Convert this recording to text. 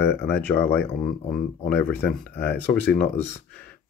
an edge highlight on everything. It's obviously not as